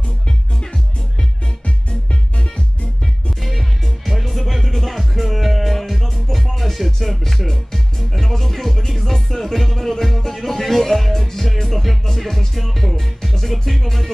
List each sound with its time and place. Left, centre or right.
1.9 s music: left
3.4 s music: centre